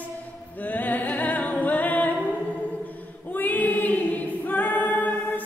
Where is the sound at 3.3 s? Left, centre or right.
Left.